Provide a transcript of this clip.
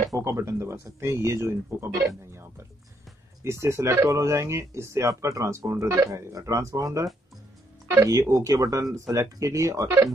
Info का button दबा सकते हैं। ये जो इन्फो का बटन है यहाँ पर, इससे सेलेक्ट ऑल हो जाएंगे, इससे आपका ट्रांसपोंडर दिखाई देगा। ट्रांसपोंडर, ये okay button select के लिए और